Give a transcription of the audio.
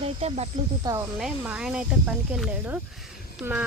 అయితే బట్టలు ఉతుకుతూ ఉన్నాయి. మా ఆయన అయితే పనికి వెళ్ళాడు. మా